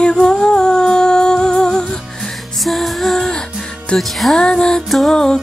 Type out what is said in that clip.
をさあ解き放とう。